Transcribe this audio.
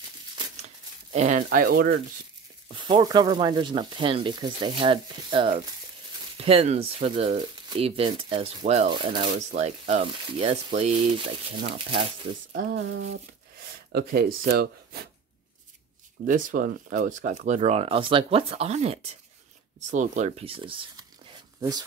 And I ordered 4 cover binders and a pen because they had pens for the event as well. And I was like, yes, please. I cannot pass this up. Okay, so this one, oh, it's got glitter on it. I was like, what's on it? It's little glitter pieces. This